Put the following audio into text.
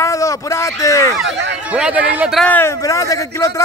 Apúrate. Apúrate que aquí lo traen, apúrate que aquí lo traen.